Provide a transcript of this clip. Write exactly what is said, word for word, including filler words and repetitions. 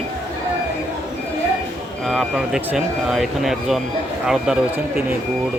আহ, আপনারা দেখছেন আহ, এখানে একজন আড়তদার রয়েছেন, তিনি গুড়।